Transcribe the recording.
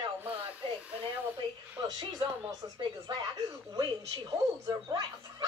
Now, my pig Penelope, well, she's almost as big as that when she holds her breath.